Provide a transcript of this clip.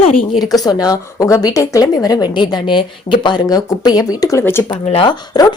இங்க இருக்க சொன்னா உங்க வீட்டுக்கு கிளம்பி வர வேண்டியதுதானே. இங்க பாருங்க, குப்பைய வீட்டுக்குள்ள வச்சுப்பாங்களா? ரோட்ல